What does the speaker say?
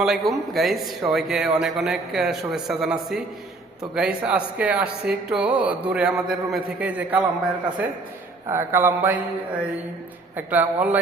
আলাইকুম গাইস, সবাইকে অনেক অনেক শুভেচ্ছা জানাচ্ছি। তো গাইস, আজকে আসছি একটু দূরে আমাদের রুমে থেকে, যে কালাম ভাইয়ের কাছে। কালাম ভাই এই একটা অনলাইন।